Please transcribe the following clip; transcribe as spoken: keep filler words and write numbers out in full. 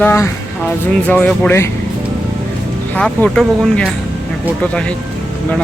आता अजून जाऊया पुढे. हा फोटो बघून घ्या, या फोटोत आहे. गणा.